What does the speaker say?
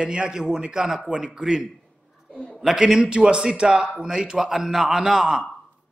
Yake huonekana kuwa ni green. Lakini mti wa sita unaitwa annaanaa.